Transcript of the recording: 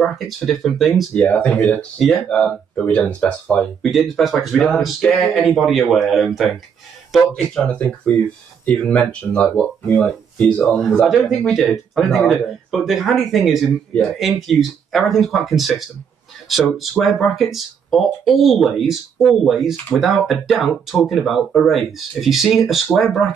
Brackets for different things. Yeah, I think we did. Yeah. But we didn't specify. We didn't specify because we didn't want to scare anybody away, I don't think. But I'm just trying to think if we've even mentioned like what we might use it on. I don't think we did. I don't think we did. But the handy thing is in Infuse, everything's quite consistent. So square brackets are always, always, without a doubt, talking about arrays. If you see a square bracket